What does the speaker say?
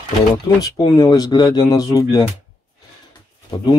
Про латунь вспомнилось, глядя на зубья. Подумал,